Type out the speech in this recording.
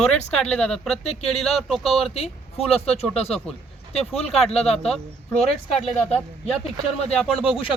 Florets काढले जातात. प्रत्येक केळीला टोकावरती फूल असतं, छोटंसं फूल, ते फूल काढलं जातं, फ्लोरेट्स काढले जातात. या पिक्चरमध्ये आपण बघू शकतो.